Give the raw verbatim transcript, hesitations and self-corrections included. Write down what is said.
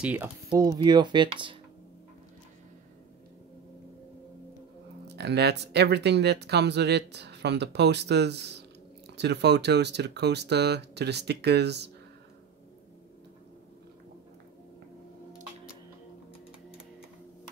See a full view of it. And that's everything that comes with it, from the posters to the photos to the coaster to the stickers.